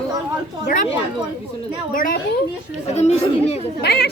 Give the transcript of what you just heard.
বড় আপু, বড় আপু। মিষ্টি নিয়ে গেছে। ভাই।